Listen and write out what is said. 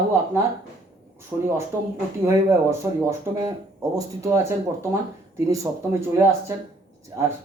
আপনার শনি অষ্টমপতি হয়ে, সরি অষ্টমে অবস্থিত আছেন বর্তমান, তিনি সপ্তমে চলে আসছেন। আর